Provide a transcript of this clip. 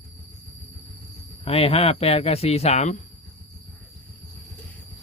ให้58กับ43